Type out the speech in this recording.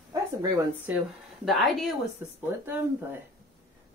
I have some gray ones too. The idea was to split them, but